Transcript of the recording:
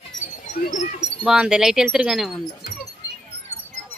బాగుంది, లైట్ వెళ్తురుగానే ఉంది.